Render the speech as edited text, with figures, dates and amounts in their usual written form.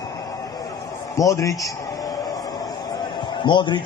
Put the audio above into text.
Modric. Modric.